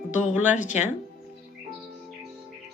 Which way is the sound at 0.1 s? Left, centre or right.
Left.